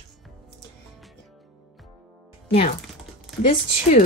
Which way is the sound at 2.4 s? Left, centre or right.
Centre.